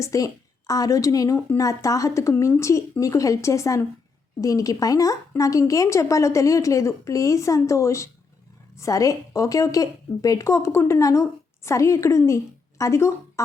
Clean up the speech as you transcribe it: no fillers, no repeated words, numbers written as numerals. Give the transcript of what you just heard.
వస్తే ఆ రోజు నేను నా తాహతుకు మించి నీకు హెల్ప్ చేశాను. దీనికి పైన నాకు ఇంకేం చెప్పాలో తెలియట్లేదు. ప్లీజ్ సంతోష్. సరే, ఓకే ఓకే, బెడ్కు ఒప్పుకుంటున్నాను. సరే, ఎక్కడుంది? అదిగో.